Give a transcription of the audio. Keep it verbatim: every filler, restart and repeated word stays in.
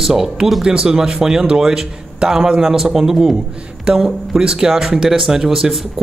Pessoal, tudo que tem no seu smartphone Android está armazenado na sua conta do Google. Então, por isso que acho interessante você